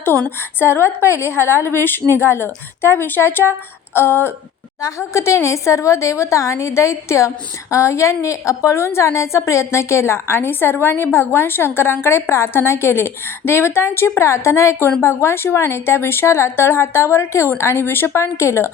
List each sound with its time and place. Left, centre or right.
0.3 s a woman's voice: left
4.8 s a woman's voice: left